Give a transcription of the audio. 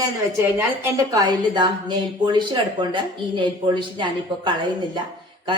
എന്ന് വെച്ച് കഴിഞ്ഞാൽ എന്റെ കയ്യിൽ ഇതാ നെയിൽ പോളിഷ് കിടപ്പുണ്ട്. ഈ നെയിൽ പോളിഷ് ഞാനിപ്പോ കളയുന്നില്ല.